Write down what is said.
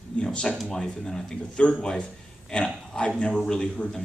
Second wife, and then I think a third wife, and I've never really heard them.